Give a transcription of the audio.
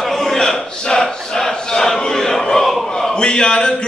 We are the